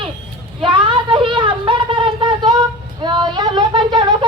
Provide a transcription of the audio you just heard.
आजही आंबेडकरांचा जो या लोकांच्या डोक्यात.